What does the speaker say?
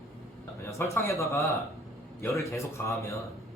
그냥 설탕에다가 열을 계속 가하면.